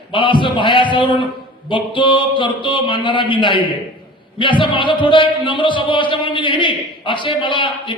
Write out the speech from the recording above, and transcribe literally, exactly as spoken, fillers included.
मला असं बाह्यासावरून बघतो, करतो मानणारा मी नाहीये. मी असं माझं थोडं एक नम्र स्वभाव असल्यामुळे मी नेहमी, अक्षय, मला एक.